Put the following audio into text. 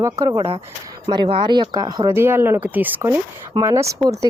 ఒక్కరు కూడా మరి వారి యొక్క హృదయాల్లోనికి తీసుకొని మనస్ఫూర్తి.